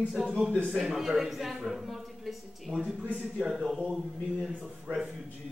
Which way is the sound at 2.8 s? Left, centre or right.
Right.